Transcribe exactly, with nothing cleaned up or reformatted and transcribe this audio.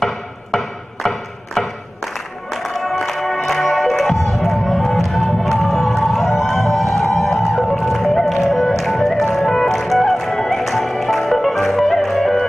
(no speech)